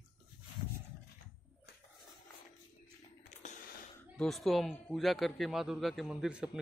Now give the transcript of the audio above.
दोस्तों, हम पूजा करके माँ दुर्गा के मंदिर से अपने।